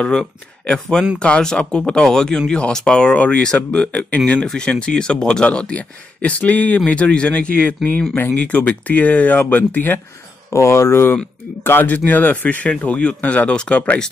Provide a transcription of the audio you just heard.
और F1 cars आपको पता होगा कि उनकी हॉर्स पावर और ये सब इंजन एफिशिएंसी ये सब बहुत ज़्यादा होती है, इसलिए ये मेजर रीज़न है कि ये इतनी महंगी क्यों बिकती है या बनती है। और कार जितनी ज़्यादा एफिशिएंट होगी उतना ज़्यादा उसका प्राइस।